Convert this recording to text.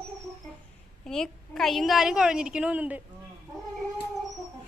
ഇനി കയ്യും കാലും കുഴഞ്ഞിരിക്കണമെന്നുണ്ട്.